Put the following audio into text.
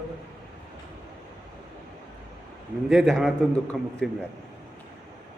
म्हणजे ध्यानातून दुःखमुक्ती मिळत नाही.